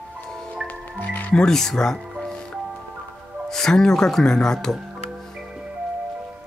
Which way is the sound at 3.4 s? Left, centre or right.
Centre.